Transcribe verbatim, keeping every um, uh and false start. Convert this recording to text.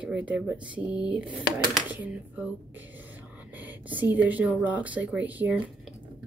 Right there, but see if I can focus on it. See, there's no rocks like right here.